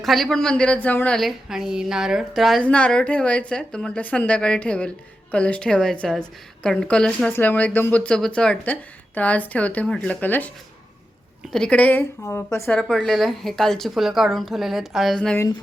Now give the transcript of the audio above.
खाली पण मंदिरात जाऊन आले आणि नारळ तर आज नारळ ठेवायचं आहे, तर म्हटलं संध्याकाळी ठेवेल, कलश ठेवायचा आज, कारण कलश नसल्यामुळे एकदम बुच्चं बुच्चं वाटतं, तर आज ठेवते म्हटलं कलश. तर इकडे पसारा पडलेला आहे, हे कालची फुलं काढून ठेवलेले आहेत, आज नवीन.